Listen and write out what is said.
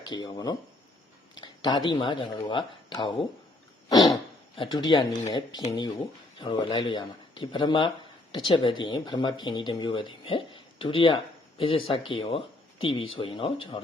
Circuit ရောပေါ့နော်ဒါတိမှကျွန်တော်တို့ကဒါကိုဒုတိယနည်းနဲ့ပြင်နည်းကိုကျွန်တော်တို့ကလိုက်လို့ရမှာ။ဒီပထမတစ်ချက်ပဲသိရင်ပထမပြင်နည်းတစ်မျိုးပဲသိမယ်။ဒုတိယ basic circuit ရောသိပြီဆိုရင်တော့ကျွန်တော်